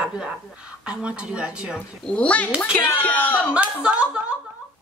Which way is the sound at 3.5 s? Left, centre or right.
Right.